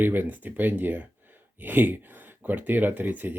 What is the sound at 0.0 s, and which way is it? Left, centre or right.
Speech, right.